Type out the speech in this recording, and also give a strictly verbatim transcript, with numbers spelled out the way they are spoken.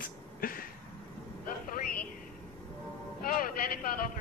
The three. Oh, Danny found all three.